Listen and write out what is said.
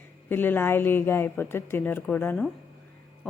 పిల్లలు ఆయిలీగా అయిపోతే తినరు కూడాను.